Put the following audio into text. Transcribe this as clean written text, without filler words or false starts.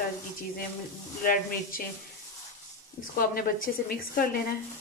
की चीज़ें, रेड मिर्चें, इसको आपने अच्छे से मिक्स कर लेना है।